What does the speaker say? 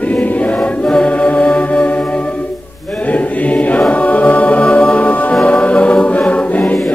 Lift me up above the shadow, lift me.